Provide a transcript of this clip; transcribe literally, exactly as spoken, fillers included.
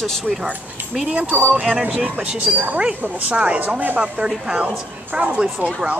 A sweetheart. Medium to low energy, but she's a great little size, only about thirty pounds, probably full grown.